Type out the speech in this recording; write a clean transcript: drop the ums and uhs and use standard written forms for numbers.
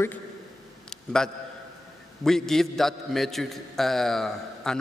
But we give that metric an